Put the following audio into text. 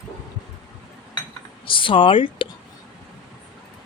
Salt.